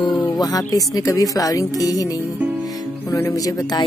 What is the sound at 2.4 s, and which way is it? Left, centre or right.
Music, right.